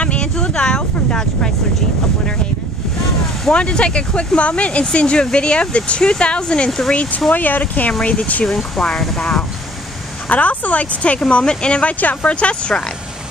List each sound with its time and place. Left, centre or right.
0.0 s a sound: left
0.4 s a sound: centre
3.4 s speech: centre
7.3 s speech: left
8.5 s speech: centre
10.2 s speech: left